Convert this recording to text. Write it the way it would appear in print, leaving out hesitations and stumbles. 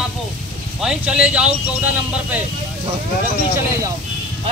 वहीं चले जाओ 14 नंबर पे, जल्दी चले जाओ।